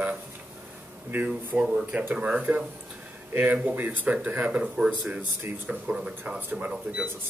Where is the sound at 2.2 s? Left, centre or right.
Right.